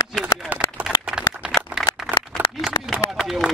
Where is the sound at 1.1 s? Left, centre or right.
Centre.